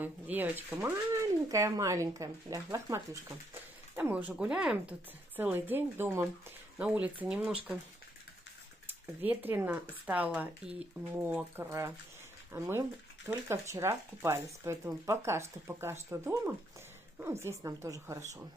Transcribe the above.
Девочка маленькая-маленькая, да, лохматушка. Да, мы уже гуляем тут целый день дома. На улице немножко ветрено стало и мокро. А мы только вчера купались, поэтому пока что дома. Ну, здесь нам тоже хорошо.